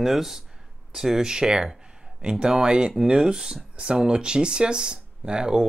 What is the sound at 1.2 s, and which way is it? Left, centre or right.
Speech, centre.